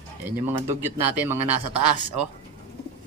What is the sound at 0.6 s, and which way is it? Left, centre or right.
Speech, centre.